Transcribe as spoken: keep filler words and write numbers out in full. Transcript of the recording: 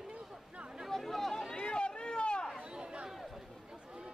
¡Arriba, arriba!